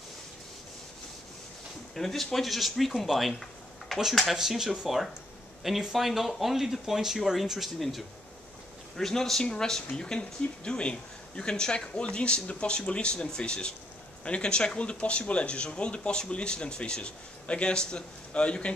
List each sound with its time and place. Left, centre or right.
2.0 s speech: centre
3.9 s a sound: centre
4.3 s speech: centre
8.9 s speech: centre